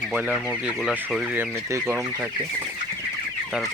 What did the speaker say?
Broiler মুরগিগুলোর শরীর এমনিতেই গরম থাকে। তারপর।